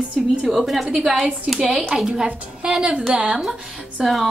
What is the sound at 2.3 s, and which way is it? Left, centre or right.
A woman's voice, right.